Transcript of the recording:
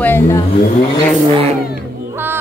Wela.